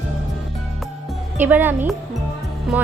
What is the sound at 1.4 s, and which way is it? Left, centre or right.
Speech, centre.